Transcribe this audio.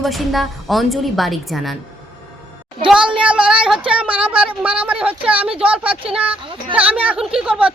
বাসিন্দা অঞ্জলি বারিক জানান, জল নিয়ে লড়াই হচ্ছে, মারামারি হচ্ছে, আমি জল পাচ্ছি না, তা আমি এখন কি করবো?